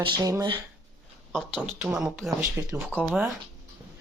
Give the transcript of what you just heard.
Zacznijmy odtąd. Tu mam oprawy świetlówkowe.